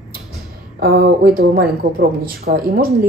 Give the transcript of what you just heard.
У этого маленького пробничка. И можно ли